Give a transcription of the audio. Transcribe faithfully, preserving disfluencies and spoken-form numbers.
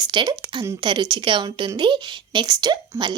అంత రుచిగా ఉంటుంది. నెక్స్ట్ మళ్ళీ.